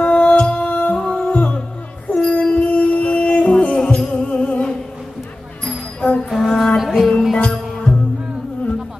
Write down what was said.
องคืนนี้ อากาศดื่มดำ